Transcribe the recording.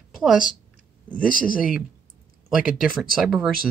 Plus, this is a different Cyberverse.